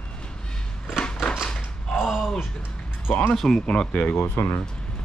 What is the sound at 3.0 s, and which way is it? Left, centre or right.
Speech, left.